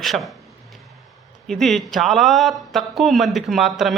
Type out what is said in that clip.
వృక్షం. ఇది చాలా తక్కువ మందికి మాత్రమే.